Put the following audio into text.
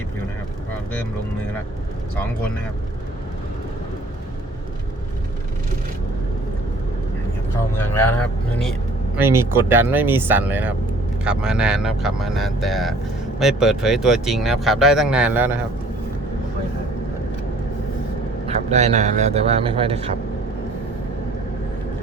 อยู่นะครับ ก็เริ่มลงมือละสองคนนะครับ เข้าเมืองแล้วนะครับตรงนี้ไม่มีกดดันไม่มีสั่นเลยนะครับ ขับมานานนะครับขับมานานแต่ไม่เปิดเผยตัวจริงนะครับ ขับได้ตั้งนานแล้วนะครับ ขับได้นานแล้วแต่ว่าไม่ค่อยได้ขับ